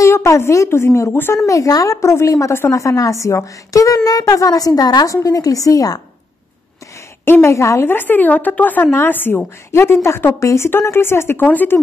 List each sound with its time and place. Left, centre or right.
0.0 s a woman's voice: left
1.3 s a woman's voice: left
2.0 s a woman's voice: left
7.2 s speech: left
7.5 s a woman's voice: left
7.9 s a woman's voice: left